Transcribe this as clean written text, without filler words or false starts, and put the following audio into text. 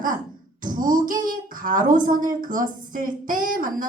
두 개의 가로선을 그었을 때 만난.